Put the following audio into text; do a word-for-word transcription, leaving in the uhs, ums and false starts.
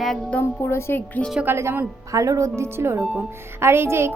একদম পুরো সেই গ্রীষ্মকালে যেমন ভালো রোদ দিচ্ছিল ওরকম। আর এই যে এই।